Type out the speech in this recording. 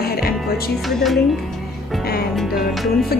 Ahead and purchase with the link, and don't forget.